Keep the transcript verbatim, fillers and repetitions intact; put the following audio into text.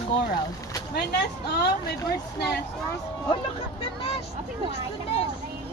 Coral. May nest, oh. May bird's nest. Oh, look at the nest. There's the nest.